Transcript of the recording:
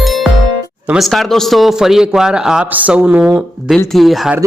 નમસ્કાર દોસ્તો, ફરી એકવાર આપ સૌનું દિલથી હાર્દિક.